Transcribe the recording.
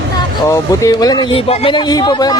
Oh, buti wala nang hipo. May nanghihipo ba?